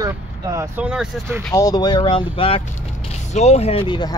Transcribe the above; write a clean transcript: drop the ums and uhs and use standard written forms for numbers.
Sonar systems all the way around the back. So handy to have.